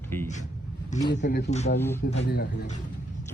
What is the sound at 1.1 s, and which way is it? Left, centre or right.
Speech, left.